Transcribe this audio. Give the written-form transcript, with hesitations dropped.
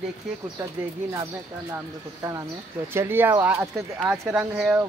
देखिए कुत्ता देगी नाम है, का नाम का कुत्ता नाम है। तो चलिए आज का रंग है।